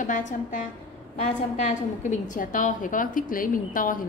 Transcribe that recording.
300k, 300k cho một cái bình chè to thì các bác thích lấy bình to thì.